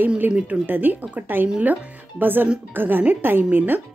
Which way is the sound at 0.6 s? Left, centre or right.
Right.